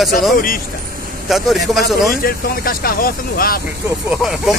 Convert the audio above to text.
É seu nome? Tratorista. Tratorista, como é seu nome? Ele toma casca-roça no rabo. Como